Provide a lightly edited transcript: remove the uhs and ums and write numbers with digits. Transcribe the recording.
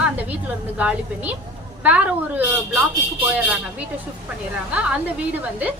அந்த வீட்டுல இருந்து காலி பண்ணி வேற ஒரு பிளாக்குக்கு போயிடுறாங்க, வீட்டை ஷிஃப்ட் பண்ணிடுறாங்க. அந்த வீடு வந்து